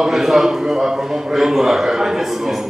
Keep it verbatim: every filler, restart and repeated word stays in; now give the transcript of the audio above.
Vreți să aprobăm, aprobăm proiectul ăla care l-a făcut domnul.